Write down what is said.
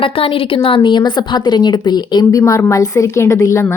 നടക്കാനിരിക്കുന്ന നിയമസഭാ തിരഞ്ഞെടുപ്പിൽ എംപിമാർ മത്സരിക്കേണ്ടതില്ലെന്ന്.